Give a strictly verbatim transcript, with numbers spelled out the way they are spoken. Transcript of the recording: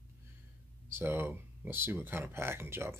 So let's see what kind of packing job.